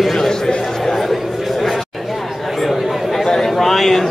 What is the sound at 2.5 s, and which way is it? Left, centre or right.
Chatter, centre.